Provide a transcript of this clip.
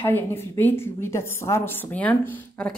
يعني في البيت الوليدات الصغار والصبيان. راه.